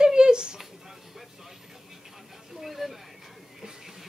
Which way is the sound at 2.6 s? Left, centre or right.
Centre.